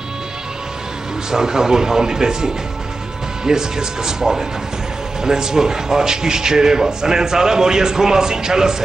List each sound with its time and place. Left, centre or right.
1.3 s a man's voice: centre